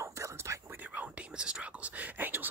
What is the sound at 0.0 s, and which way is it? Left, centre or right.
Whispering, right.